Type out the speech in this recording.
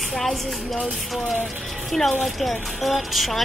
Fry's is known for, you know, like their electronic.